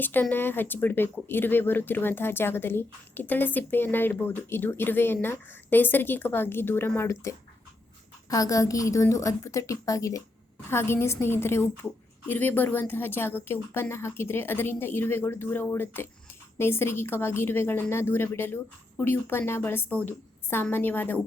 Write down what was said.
ಇಷ್ಟನ್ನು ಹಚ್ಚಿಬಿಡಬೇಕು. ಇರುವೆ ಬರುತ್ತಿರುವಂತಹ ಜಾಗದಲ್ಲಿ ಕಿತ್ತಳೆ ಸಿಪ್ಪೆಯನ್ನು ಇಡಬಹುದು. ಇದು ಇರುವೆಯನ್ನು ನೈಸರ್ಗಿಕವಾಗಿ ದೂರ ಮಾಡುತ್ತೆ. ಹಾಗಾಗಿ ಇದೊಂದು ಅದ್ಭುತ ಟಿಪ್ ಆಗಿದೆ. ಹಾಗೆಯೇ ಸ್ನೇಹಿತರೆ, ಉಪ್ಪು. ಇರುವೆ ಬರುವಂತಹ ಜಾಗಕ್ಕೆ ಉಪ್ಪನ್ನು ಹಾಕಿದರೆ ಅದರಿಂದ ಇರುವೆಗಳು ದೂರ ಓಡುತ್ತೆ. ನೈಸರ್ಗಿಕವಾಗಿ ಇರುವೆಗಳನ್ನು ದೂರವಿಡಲು ಹುಡಿ ಉಪ್ಪನ್ನು ಬಳಸಬಹುದು. ಸಾಮಾನ್ಯವಾದ.